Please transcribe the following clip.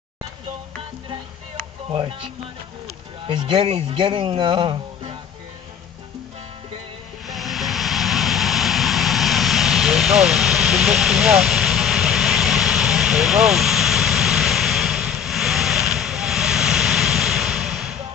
Watch. It's getting, there you go. It's lifting up. There it goes.